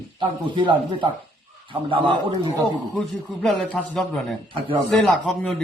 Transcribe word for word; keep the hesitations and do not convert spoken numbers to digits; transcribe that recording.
ตั้งตัวซีลาไม่ตัดธรรมดาว่าโอ้ย คือคือคือเพื่อนเลยทัชดอกเนี่ย ทัชดอก เซลาคอมมิว。